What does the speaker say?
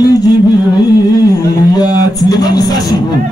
Jibril yàtí. Imam Sashi.